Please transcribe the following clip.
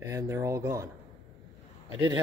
And they're all gone. I did have